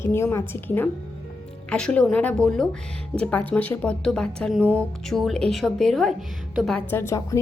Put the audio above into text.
নিয়ম আছে কি না। আসলে ওনারা বলল যে 5 মাসের পর তো বাচ্চার নখ, চুল এইসব বের হয়, তো বাচ্চার যখনই